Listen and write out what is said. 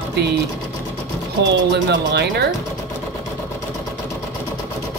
The hole in the liner.